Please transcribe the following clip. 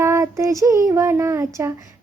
जीवनाच्या.